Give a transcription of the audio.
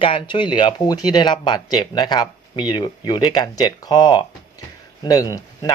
การช่วยเหลือผู้ที่ได้รับบาดเจ็บนะครับ มีอยู่ด้วยกัน 7 ข้อ 1.